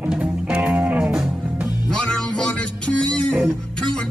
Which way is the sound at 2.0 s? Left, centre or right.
Centre.